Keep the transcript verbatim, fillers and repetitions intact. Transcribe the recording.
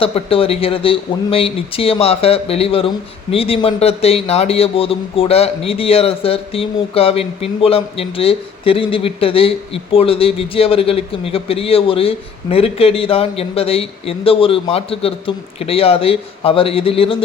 நடத்தப்பட்டு வருகிறது. உண்மை நிச்சயமாக வெளிவரும். நீதிமன்றத்தை நாடிய போதும் கூட நீதியரசர் திமுகவின் பின்புலம் என்று தெரிந்துவிட்டது. இப்பொழுது விஜய் அவர்களுக்கு மிகப்பெரிய ஒரு நெருக்கடி தான் என்பதை எந்த ஒரு மாற்று கருத்தும் கிடையாது. அவர் இதிலிருந்து.